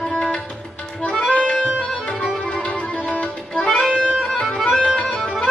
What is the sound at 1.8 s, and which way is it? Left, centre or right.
Music, left.